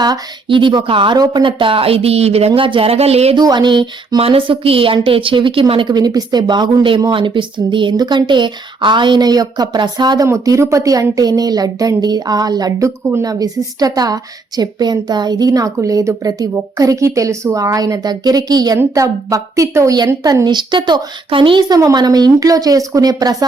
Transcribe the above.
ఇది ఒక ఆరోపణ, ఇది ఈ విధంగా జరగలేదు అని మనసుకి అంటే చెవికి మనకు వినిపిస్తే బాగుండేమో అనిపిస్తుంది. ఎందుకంటే ఆయన యొక్క ప్రసాదము తిరుపతి అంటేనే లడ్డండి. ఆ లడ్డుకు ఉన్న విశిష్టత చెప్పేంత ఇది నాకు లేదు. ప్రతి ఒక్కరికి తెలుసు. ఆయన దగ్గరికి ఎంత భక్తితో ఎంత నిష్ఠతో కనీసము మనం ఇంట్లో చేసుకునే ప్రసాదం.